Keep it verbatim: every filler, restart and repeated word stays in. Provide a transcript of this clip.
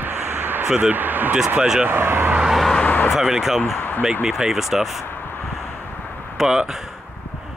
For the displeasure of having to come make me pay for stuff. But